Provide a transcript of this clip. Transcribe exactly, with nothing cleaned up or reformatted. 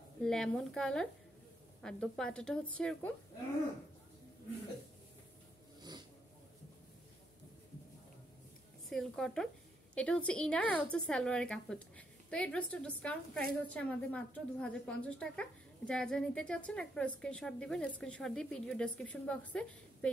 Lemon colour, আর দোপাট্টাটা হচ্ছে এরকম সিল্ক কটন। এটা হচ্ছে ইনার আর হচ্ছে সালোয়ারের কাপড়। তো এই ড্রেসটার ডিসকাউন্ট প্রাইস হচ্ছে আমাদের মাত্র দু হাজার পঞ্চাশ টাকা। যারা যা নিতে চাচ্ছেন একটা স্ক্রিনশট দিবেন, স্ক্রিনশট দিয়ে ভিডিও ডেসক্রিপশন বক্সে।